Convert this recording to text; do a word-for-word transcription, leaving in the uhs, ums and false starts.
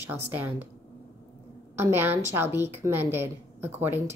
Shall stand. A man shall be commended according to